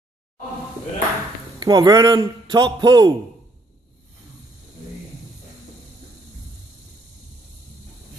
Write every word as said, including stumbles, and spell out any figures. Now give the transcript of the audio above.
Come on, Vernon. Top pull.